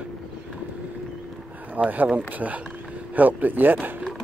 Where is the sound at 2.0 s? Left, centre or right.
Right.